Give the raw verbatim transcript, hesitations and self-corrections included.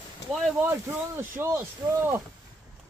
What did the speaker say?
Why have I drawn the short straw?